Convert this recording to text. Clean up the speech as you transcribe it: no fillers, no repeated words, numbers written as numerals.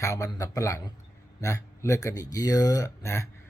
ชาวมันสำปะหลัง นะเลือกกันอีกเยอะๆนะ